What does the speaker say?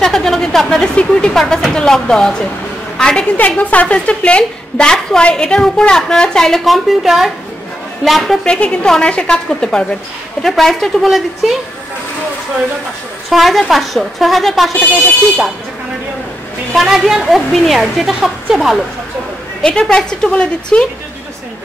রাখার জন্য কিন্তু আপনাদের সিকিউরিটি পারপাস একটা লক দেওয়া আছে। আর এটা কিন্তু একদম সারফেসটা plane, that's why এটার উপরে আপনারা চাইলে কম্পিউটার, ল্যাপটপ রেখে কিন্তু অনায়াসে কাজ করতে পারবেন। এটার প্রাইসটা একটু বলে দিচ্ছি, 6500। 6500 টাকা। এটা কি কাঠ? Canadian okay veneer, যেটা সবচেয়ে ভালো। এটার প্রাইসটা একটু বলে দিচ্ছি।